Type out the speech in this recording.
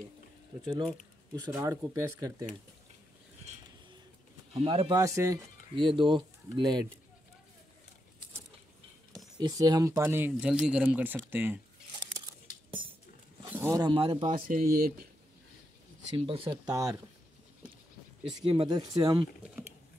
तो चलो उस राड को पेश करते हैं। हमारे पास है ये दो ब्लेड, इससे हम पानी जल्दी गर्म कर सकते हैं। और हमारे पास है ये एक सिंपल सा तार, इसकी मदद से हम।